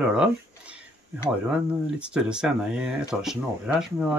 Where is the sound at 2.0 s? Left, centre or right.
Centre.